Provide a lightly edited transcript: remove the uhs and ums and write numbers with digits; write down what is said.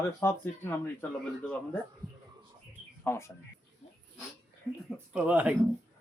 সব সিস্টেম আমরা ইনশাল্লাহ বলে দেবো আপনাদের, সমস্যা নেই। ভাই।